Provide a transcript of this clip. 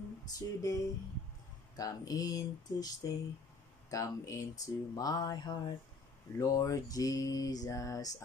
Today, come in to stay, come into my heart, Lord Jesus.